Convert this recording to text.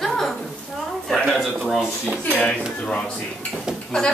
Grandad's at the wrong seat. Yeah, he's at the wrong seat.